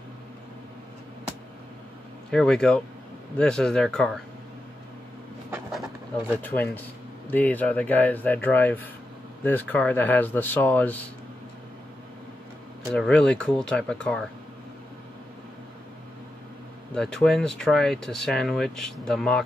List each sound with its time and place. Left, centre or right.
2.3 s speech: centre
6.4 s speech: centre
12.9 s speech: centre
16.9 s speech: centre